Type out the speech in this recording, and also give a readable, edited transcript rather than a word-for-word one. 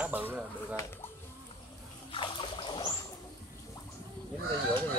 Cá bự là được rồi. Dính cái giữa.